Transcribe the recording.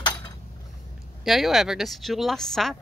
E aí o Ever decidiu laçar.